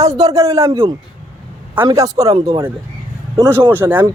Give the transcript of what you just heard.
কাজ দরকার হইলে আমি দিম, আমি কাজ করাম তোমার, কোনো সমস্যা নেই। আমি।